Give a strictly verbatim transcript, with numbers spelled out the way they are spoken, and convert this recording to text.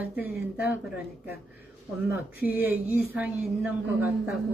들린다 그러니까 엄마 귀에 이상이 있는 것 같다고.